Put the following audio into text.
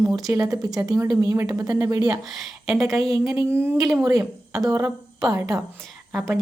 മൂർച്ചയില്ലാത്ത പിച്ചാത്തിയും കൊണ്ട് മീൻ വെട്ടുമ്പോൾ തന്നെ പേടിയാണ്, എന്റെ കൈ എങ്ങനെയെങ്കിലും മുറിയും, അത് ഉറപ്പാണ് കേട്ടോ. അപ്പം.